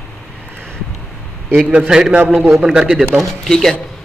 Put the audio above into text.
एक वेबसाइट मैं आप लोगों को ओपन करके देता हूँ, ठीक है।